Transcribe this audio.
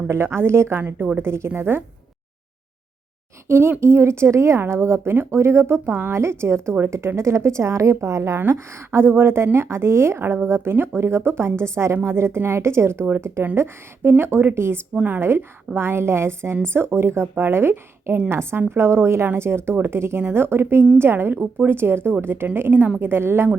ഉണ്ടല്ലോ, അതിലേക്കാണ് ഇട്ട് കൊടുത്തിരിക്കുന്നത്. ഇനിയും ഈ ഒരു ചെറിയ അളവ് കപ്പിന് 1 കപ്പ് പാല് ചേർത്ത് കൊടുത്തിട്ടുണ്ട്. തിളപ്പിച്ചാറിയ പാലാണ്. അതുപോലെ തന്നെ അതേ അളവ് കപ്പിന് 1 കപ്പ് പഞ്ചസാര മധുരത്തിനായിട്ട് ചേർത്ത് കൊടുത്തിട്ടുണ്ട്. പിന്നെ 1 ടീസ്പൂൺ അളവിൽ vanilla essence, 1 cup അളവിൽ എണ്ണ, സൺഫ്ലവർ ഓയിലാണ് ചേർത്ത് കൊടുത്തിരിക്കുന്നത്. ഒരു പിഞ്ച് അളവിൽ ഉപ്പുകൂടി ചേർത്ത് കൊടുത്തിട്ടുണ്ട്. ഇനി നമുക്കിതെല്ലാം കൂടി